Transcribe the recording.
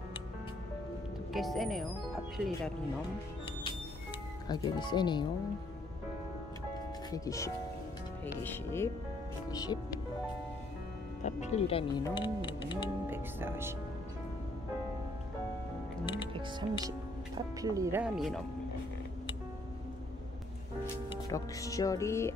꽤 세네요. 파필리라미넘 가격이 세네요. 120, 120, 120. 파필리라미넘 요거는 140, 이거는 130. 파필리라미넘 럭셔리.